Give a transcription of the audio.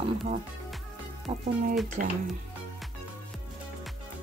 Apo na dyan.